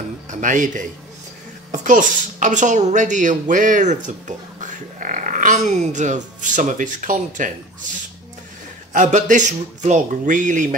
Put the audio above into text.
Amede. Of course, I was already aware of the book and of some of its contents, but this vlog really